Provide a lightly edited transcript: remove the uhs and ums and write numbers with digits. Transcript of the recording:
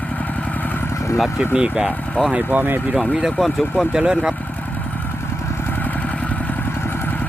สำหรับคลิปนี้ก็ขอให้พ่อแม่พี่น้องมีแต่ความสุขความเจริญครับ